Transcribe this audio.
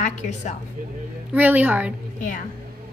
Yourself. Really hard. Yeah.